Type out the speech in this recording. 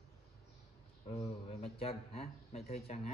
អឺវាមិនចឹងហ៎មិនធ្វើចឹងហ៎។